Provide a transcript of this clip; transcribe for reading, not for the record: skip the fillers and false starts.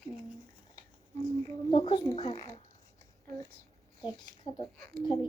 9 mu kanka? Evet. Dakika 9. Tabii.